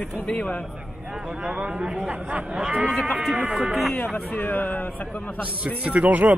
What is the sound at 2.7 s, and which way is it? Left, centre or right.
Speech, right.